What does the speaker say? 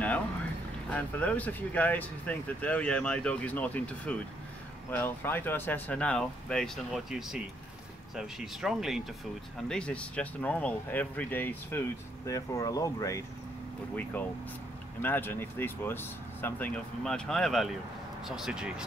Now, and for those of you guys who think that, oh yeah, my dog is not into food, well, try to assess her now based on what you see. So she's strongly into food, and this is just a normal everyday's food, therefore a low grade, what we call. Imagine if this was something of much higher value, sausages.